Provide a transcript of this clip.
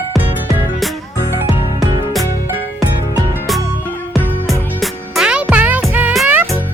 บ๊ายบายครับ